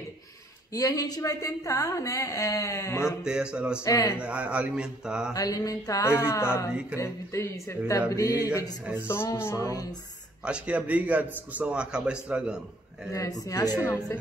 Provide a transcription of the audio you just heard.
E a gente vai tentar, né? Manter essa relacionamento, alimentar, evitar a briga, né? Isso, evitar briga, discussões. Acho que a briga, a discussão acaba estragando. Sim, acho não, certeza.